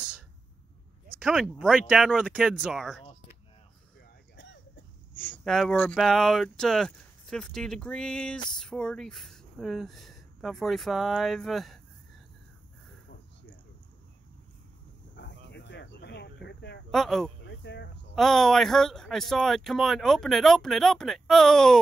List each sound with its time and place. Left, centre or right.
1.1 s speech: centre
5.1 s speech: centre
15.1 s a sound: left
16.9 s speech: centre
17.5 s a sound: left
18.1 s speech: centre